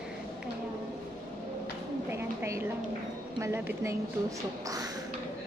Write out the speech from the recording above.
Kaya, antay-antay lang. Malapit na yung tusok.